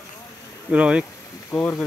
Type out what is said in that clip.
र cover.